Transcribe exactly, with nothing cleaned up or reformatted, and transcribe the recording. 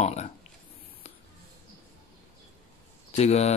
了。这个。